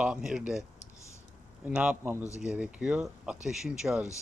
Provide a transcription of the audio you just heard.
Tamirde ne yapmamız gerekiyor? Ateşin çağrısı.